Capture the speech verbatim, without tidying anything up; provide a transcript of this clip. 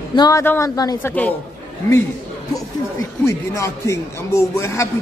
No, I don't want money. It's okay. Bro, me, put fifty quid in our thing and we'll, we're happy.